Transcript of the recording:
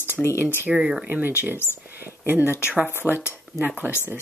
To the interior images in the Trufflette necklaces.